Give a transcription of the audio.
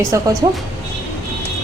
શકો છો.